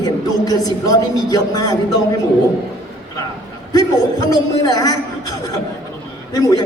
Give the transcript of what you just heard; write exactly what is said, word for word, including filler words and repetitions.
เห็นดูเกินสิบรอบนี่มีเยอะมากพี่โต้งพี่หมู กราบครับ พี่หมูพนมมือหน่อยฮะ พนมมือ พี่หมูอยาก